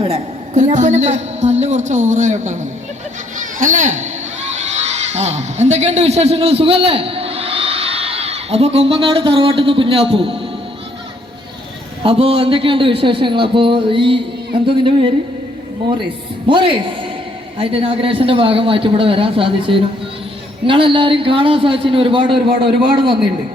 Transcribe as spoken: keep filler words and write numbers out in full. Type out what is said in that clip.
ഇവിടെ കുഞ്ഞാപ്പൂനെ തല്ല് തല്ല് കുറച്ച് ഓവറായിട്ടാണ് അല്ലേ? ആ, എന്തൊക്കെയുണ്ട് വിശേഷങ്ങൾ? സുഖല്ലേ? അപ്പൊ കൊമ്പങ്ങാട് തറവാട്ടുന്ന കുഞ്ഞാപ്പു. അപ്പോ എന്തൊക്കെയുണ്ട് വിശേഷങ്ങൾ? അപ്പോ ഈ എന്താ നിന്റെ പേര്? മോറിസ്. മോറീസ്. അതിന്റെ ഇനാഗ്രേഷന്റെ ഭാഗമായിട്ട് ഇവിടെ വരാൻ സാധിച്ചതിനും നിങ്ങളെല്ലാവരും കാണാൻ സാധിച്ചതിനും ഒരുപാട് ഒരുപാട് ഒരുപാട് നന്ദിയുണ്ട്.